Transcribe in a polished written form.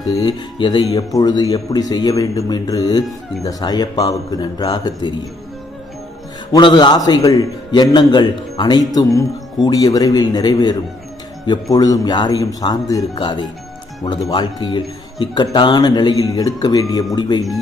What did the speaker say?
எதை எப்பொழுது எப்படி செய்ய வேண்டும் என்று இந்த சாயப்பாவுக்கு நன்றாக தெரியும். உனது ஆசைகள், எண்ணங்கள் அனைத்தும் கூடிய விரைவில் நிறைவேறும். எப்பொழுதும் யாரையும் சார்ந்து இருக்காதே. உனது வாழ்க்கையில் இக்கட்டான நிலையில் எடுக்க வேண்டிய முடிவை நீ